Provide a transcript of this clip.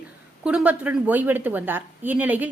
குடும்பத்துடன் ஓய்வெடுத்து வந்தார். இந்நிலையில்